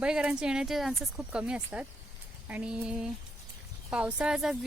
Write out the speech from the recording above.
मुंबईकरांचे येण्याचे चान्सेस खूप कमी असतात आणि पावसाळ्याचा.